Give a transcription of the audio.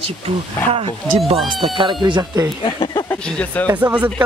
Tipo, de bosta, a cara que ele já tem. É só você ficar.